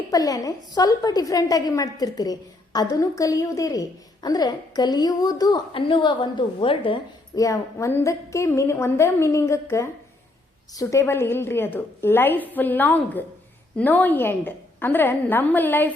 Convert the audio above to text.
ಪಲ್ಯನೇ ಸ್ವಲ್ಪ ಡಿಫ್ರೆಂಟಾಗಿ ಮಾಡ್ತಿರ್ತೀರಿ, ಅದನ್ನು ಕಲಿಯುವುದೇ ರೀ. ಅಂದ್ರೆ ಕಲಿಯುವುದು ಅನ್ನುವ ಒಂದು ವರ್ಡ್ ಒಂದೇ ಮೀನಿಂಗಕ್ಕೆ ಸುಟೇಬಲ್ ಇಲ್ರಿ. ಅದು life long, no end. ಅಂದ್ರೆ ನಮ್ಮ ಲೈಫ್.